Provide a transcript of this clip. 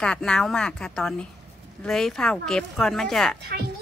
ากาศหนาวมากค่ะตอนนี้ เลยฟ้าวเก็บก่อนมันจะ